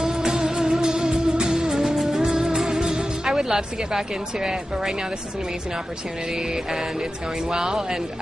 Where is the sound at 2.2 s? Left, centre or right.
Right.